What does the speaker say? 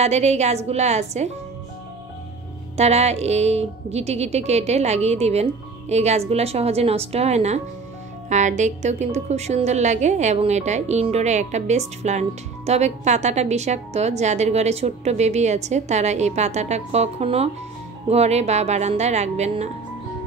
যাদের এই গাছগুলো আছে তারা এই গিটে গিটে কেটে লাগিয়ে দিবেন। এই গাছগুলো সহজে নষ্ট হয় না, আর দেখতেও কিন্তু খুব সুন্দর লাগে এবং এটা ইনডোরে একটা বেস্ট প্লান্ট। তবে পাতাটা বিষাক্ত, যাদের ঘরে ছোট্ট বেবি আছে তারা এই পাতাটা কখনো ঘরে বা বারান্দায় রাখবেন না।